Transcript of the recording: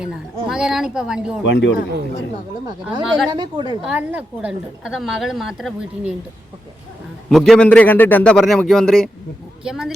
മകനാണ് ഇപ്പൊ വണ്ടി ഓടുന്നത്. വണ്ടി ഓടിക്കുന്നത്. അല്ല, കൂടെ ഉണ്ട്. അതാ മകള് മാത്രം വീട്ടിനുണ്ട്. മുഖ്യമന്ത്രിയെ കണ്ടിട്ട് എന്താ പറഞ്ഞ മുഖ്യമന്ത്രി? മുഖ്യമന്ത്രി.